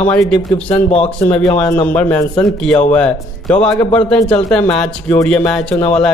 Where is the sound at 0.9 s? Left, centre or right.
Left.